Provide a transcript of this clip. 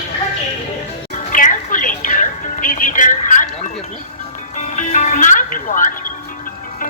Calculator, digital হাত নাম কি আপনার? Smart watch.